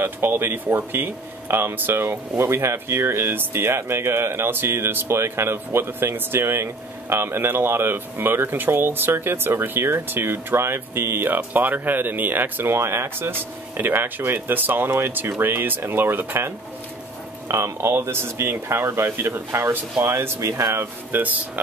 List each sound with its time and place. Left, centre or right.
0.0 s speech: right
17.5 s speech: right